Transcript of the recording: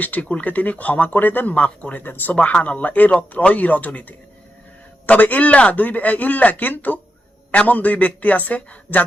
সৃষ্টিকুলকে তিনি ক্ষমা করে দেন, মাফ করে দেন। সুবহানাল্লাহ, এই রজনীতে। তবে ইল্লা কিন্তু এমন দুই ব্যক্তি আছে।